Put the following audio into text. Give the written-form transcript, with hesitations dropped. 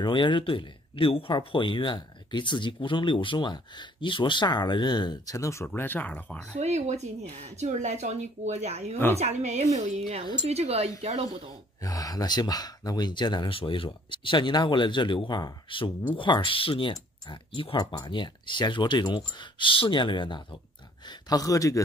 柔也是对的，6块破银元给自己估成60万，你说啥样的人才能说出来这样的话来？所以我今天就是来找你估个价，因为我家里面也没有银元，我对这个一点都不懂。呀，那行吧，那我给你简单的说一说，像你拿过来的这6块是5块10年，哎，1块8年。先说这种10年的袁大头啊，它和这个。